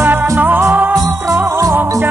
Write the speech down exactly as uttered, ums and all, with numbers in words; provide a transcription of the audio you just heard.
ดน้องตรอมใจ